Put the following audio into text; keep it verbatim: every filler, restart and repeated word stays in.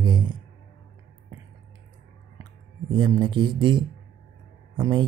ये हमने खींच दी। हमें।